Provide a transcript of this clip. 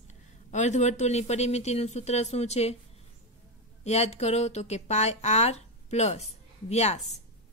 અર્ધવર્તુળની પરિમિતિનું સૂત્ર શું છે? યાદ કરો, તો કે પાય આર પ્લસ વ્યાસ.